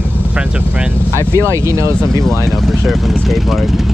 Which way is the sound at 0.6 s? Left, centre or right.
Right.